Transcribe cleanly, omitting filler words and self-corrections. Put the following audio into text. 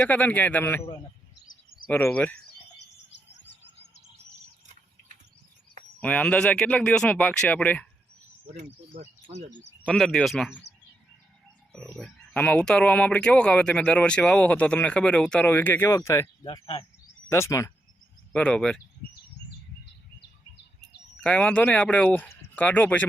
દેખાતા ને ક્યાંય તમને? બરોબર. હવે અંદાજા કેટલાક દિવસમાં પાકશે આપણે? 15 દિવસ. 15 દિવસમાં, બરોબર. આમાં ઉતારો આમાં આપણે કેવો આવે? તમે દર વર્ષે વાવો હો તો તમને ખબર હોય, ઉતારો વીઘે કેવો થાય? 10 થાય. 10 મણ, બરોબર. કાંઈ વાંધો નહીં, આપણે કાઢો પછી.